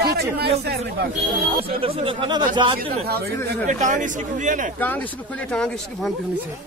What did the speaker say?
ये टांग इसकी खुली है ना? टांग इसकी खुली, टांग इसकी बंद करनी चाहिए।